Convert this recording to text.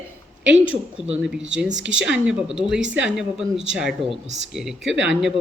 En çok kullanabileceğiniz kişi anne baba. Dolayısıyla anne babanın içeride olması gerekiyor ve anne baba